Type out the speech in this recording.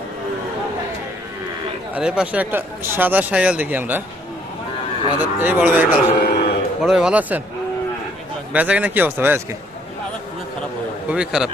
আর এই পাশে একটা সাদা সাইয়াল দেখি আমরা, আমাদের এই বড় ভাইয়ের কালেকশন। বড় ভাই ভালো আছেন? বেচা কিনা কি অবস্থা ভাই আজকে? খুবই খারাপ।